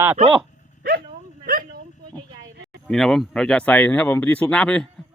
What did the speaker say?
โถ ลงนะลงตัวใหญ่ๆนะ นี่นะผมเราจะใส่นะครับผมพอดีสูบน้ำเลย